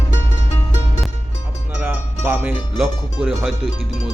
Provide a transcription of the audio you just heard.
আপনারা বামে লক্ষ্য করে হয়তো ইতিমধ্যে।